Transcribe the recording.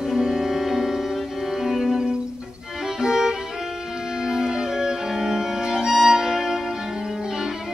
(no speech)